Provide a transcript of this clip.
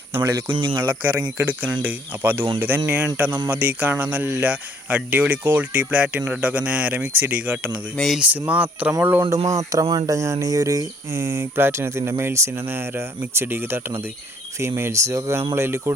നമ്മളതിൽ കുഞ്ഞുങ്ങളൊക്കെ ഇറങ്ങി കിടക്കുന്നുണ്ട്. അപ്പോൾ അതുകൊണ്ട് തന്നെയാണ് കേട്ടോ നമ്മ ഈ കാണാൻ നല്ല അടിപൊളി ക്വാളിറ്റി പ്ലാറ്റിനം റെഡൊക്കെ നേരെ മിക്സിഡി കാട്ടണത്. മെയിൽസ് മാത്രമുള്ളതുകൊണ്ട് മാത്രമാണ് ഞാൻ ഈ ഒരു പ്ലാറ്റിനത്തിന്റെ മെയിൽസിനെ നേരെ മിക്സിഡിക്ക് തട്ടണത്. ഫീമെയിൽസൊക്കെ നമ്മളതിൽ.